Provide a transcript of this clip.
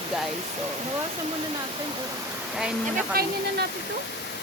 Guys, so Bawasan muna natin. Oo. Kain muna kami. Kainin na natin to.